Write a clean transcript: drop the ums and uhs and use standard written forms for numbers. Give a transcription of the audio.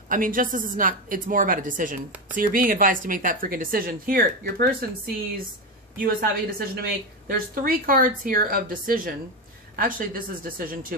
I mean, justice is not, it's more about a decision. So you're being advised to make that freaking decision. Here, your person sees you as having a decision to make. There's three cards here of decision. Actually, this is decision too.